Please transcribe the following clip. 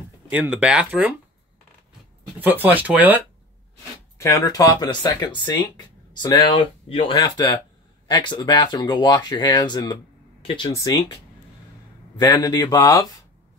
In the bathroom, foot flush toilet, countertop and a second sink. So now you don't have to exit the bathroom and go wash your hands in the kitchen sink. Vanity above.